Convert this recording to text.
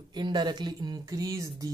Indirectly increase the